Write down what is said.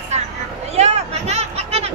Ayo, mangga, makan.